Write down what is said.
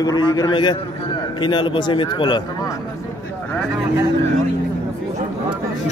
1.20 ga qiynalib bo'lsa ham yetib qoladi.